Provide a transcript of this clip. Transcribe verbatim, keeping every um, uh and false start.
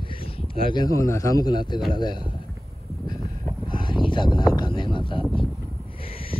崖の方な寒くなってからだよ。痛くなんかね、また。